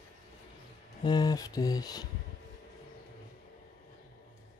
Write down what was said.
Heftig.